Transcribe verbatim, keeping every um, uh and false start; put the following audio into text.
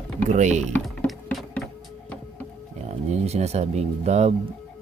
Gray. Yan, yan yung sinasabing dove.